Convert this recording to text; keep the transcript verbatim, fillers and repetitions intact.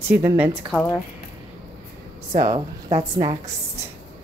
to the mint color. So that's next.